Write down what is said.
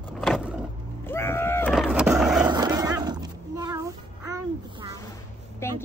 Now I'm the guy. Thank